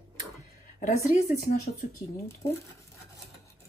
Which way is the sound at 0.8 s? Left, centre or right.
Left.